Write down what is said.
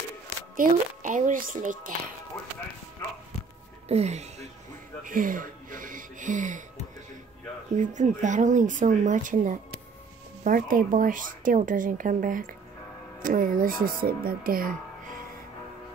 2 hours later. We've been battling so much and the birthday boy still doesn't come back. Man, let's just sit back down.